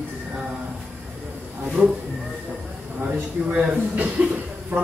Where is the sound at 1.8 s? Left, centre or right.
Right.